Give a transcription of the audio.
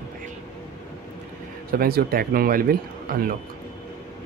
So friends, your Tecno mobile will unlock.